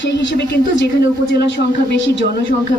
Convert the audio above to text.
সেই হিসেবে কিন্তু যেখানে উপজেলার সংখ্যা বেশি, জনসংখ্যা।